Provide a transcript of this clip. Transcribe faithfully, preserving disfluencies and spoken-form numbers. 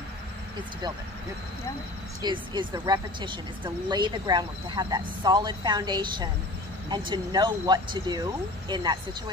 Is to build it. Yep. Yeah. Is, is the repetition, is to lay the groundwork, to have that solid foundation and to know what to do in that situation.